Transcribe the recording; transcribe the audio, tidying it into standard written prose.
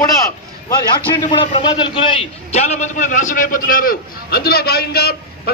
కూడా వారి యాక్సిడెంట్ కూడా ప్రమాదాలకు గురై చాలా మంది కూడా నాశనం అయిపోతున్నారు. అందులో భాగంగా.